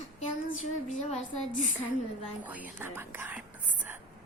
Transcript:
Yalnız şöyle bir şey var, sadece sen ve ben Oyuna bakar mısın?